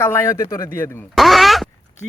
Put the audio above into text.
কাল নাই হইতে তোরে দিয়ে দিমু। কি?